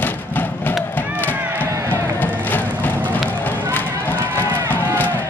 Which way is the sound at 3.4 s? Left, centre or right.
Left.